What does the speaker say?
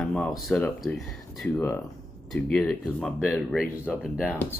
I'll set up to get it, because my bed raises up and down.